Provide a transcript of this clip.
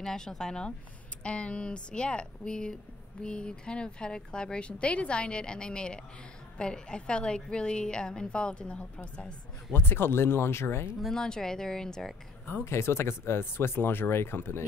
National final. And yeah, we kind of had a collaboration. They designed it and they made it. But I felt like really involved in the whole process. What's it called? Lynn Lingerie? Lynn Lingerie, they're in Zurich. Okay, so it's like a Swiss lingerie company.